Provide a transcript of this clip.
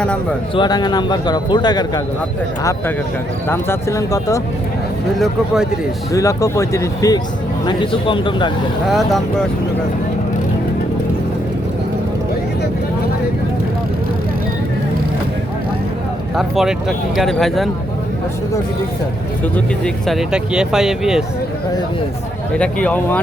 Number. Chuadanga number করা, ফুল টাকার কাগজ? হাফ টাকা। হাফ টাকার কাগজ। দাম চাচ্ছিলেন কত? 2,35,000। 2,35,000 ফিক্স না কিছু কম টম রাখবেন? হ্যাঁ, দাম করার সুযোগ আছে। তারপরেরটা কি গাড়ি ভাইজান? Suzuki Gixxer. Suzuki Gixxer. এটা কি FI ABS? ABS. এটা কি?